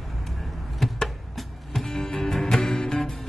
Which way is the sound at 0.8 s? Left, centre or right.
Centre.